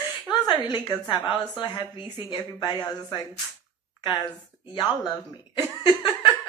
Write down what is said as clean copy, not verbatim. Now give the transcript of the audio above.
It was a really good time. I was so happy seeing everybody. I was just like, guys, y'all love me.